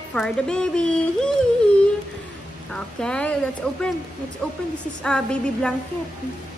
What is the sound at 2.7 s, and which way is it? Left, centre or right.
A woman's voice, centre.